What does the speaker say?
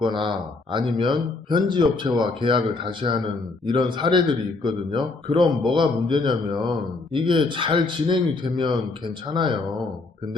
거나 아니면 현지 업체와 계약을 다시 하는 이런 사례들이 있거든요. 그럼 뭐가 문제냐면 이게 잘 진행이 되면 괜찮아요. 근데